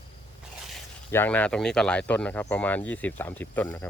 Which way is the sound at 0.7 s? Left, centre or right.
Centre.